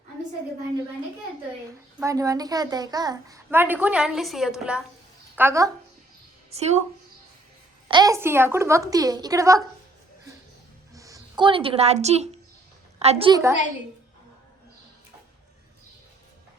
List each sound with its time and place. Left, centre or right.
2.0 s a child's voice: centre
6.5 s a woman's voice: right
7.9 s a child's voice: centre
10.9 s a child's voice: centre